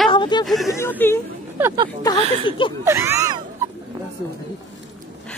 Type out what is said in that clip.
फिर भी नहीं होती। कहाँ से सीखे?